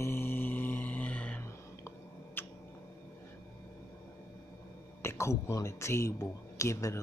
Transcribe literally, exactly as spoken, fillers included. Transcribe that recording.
That coke on the table, give it a